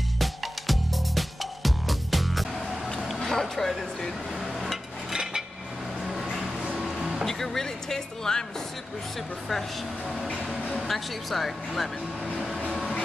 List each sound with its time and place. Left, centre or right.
0.2 s music: centre
3.2 s a sound: centre
5.1 s dishes: centre
6.8 s a sound: centre
7.2 s speech: centre
9.5 s speech: centre